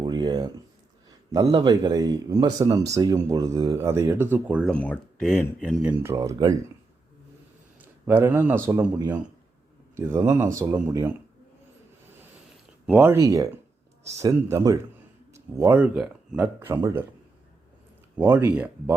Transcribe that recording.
ஒழிய நல்லவைகளை விமர்சனம் செய்யும் பொழுது அதை எடுத்துக்கொள்ள மாட்டேன் என்கின்றார்கள். வேற என்ன நான் சொல்ல முடியும்? இதை தான் நான் சொல்ல முடியும். வாழிய செந்தமிழ், வாழ்க நற்றமிழர், வாழிய.